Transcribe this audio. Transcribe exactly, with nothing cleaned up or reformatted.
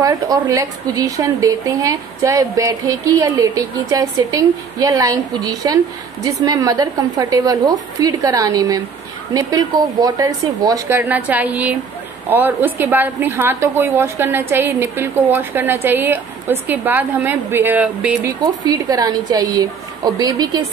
और relax position देते हैं, चाहे बैठे की या लेटे की, चाहे सिटिंग या लाइंग पोजीशन, जिसमें मदर कंफर्टेबल हो फीड कराने में। निपल को वाटर से वॉश करना चाहिए और उसके बाद अपने हाथों को ही वॉश करना चाहिए, निपल को वॉश करना चाहिए। उसके बाद हमें बेबी को फीड करानी चाहिए और बेबी के।